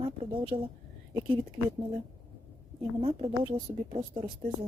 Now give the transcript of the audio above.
Продовжила, які відквітнули. І вона продовжила собі просто рости.